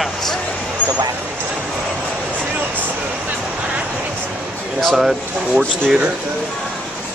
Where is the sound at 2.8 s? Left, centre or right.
Right.